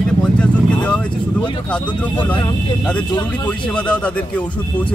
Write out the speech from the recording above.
50 জনকে দেওয়া হয়েছে। শুধুমাত্র খাদ্যদ্রব্য নয়, তাদের জরুরি পরিষেবা দেওয়া, তাদেরকে ওষুধ পৌঁছে।